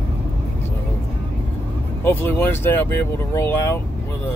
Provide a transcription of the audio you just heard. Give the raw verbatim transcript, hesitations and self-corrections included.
So hopefully Wednesday I'll be able to roll out with a